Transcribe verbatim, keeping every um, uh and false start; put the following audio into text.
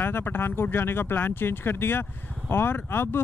था पठानकोट जाने का प्लान चेंज कर दिया और अब।